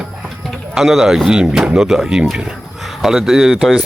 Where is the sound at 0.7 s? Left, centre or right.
Centre.